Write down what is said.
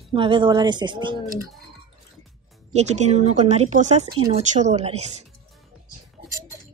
$9 este. Y aquí tienen uno con mariposas en $8.